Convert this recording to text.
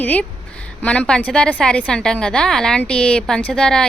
ఇది మనం పంచదార శారీస్ అంటాం కదా, అలాంటి పంచదార.